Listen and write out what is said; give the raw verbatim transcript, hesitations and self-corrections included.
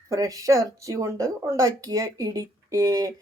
Fresh ഇറച്ചി കൊണ്ട് ഉണ്ടാക്കിയ ഇടി.